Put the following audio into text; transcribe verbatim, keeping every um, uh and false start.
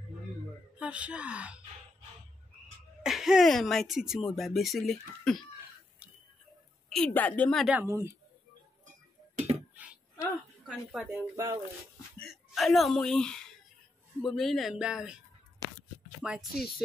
Àṣà. My tea tí mo gbàgbé sílé. Ìgbàgbé má dààmú mi. Ah, ká nípa dẹ̀ ń gbààwẹ̀. Ọlọ́run mú yín. Gbogbo yín lẹ̀ ń gbààwẹ̀. My tea is.